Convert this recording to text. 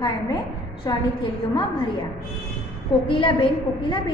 એમણે શણની થેલીઓમાં ભર્યા. કોકિલાબેન.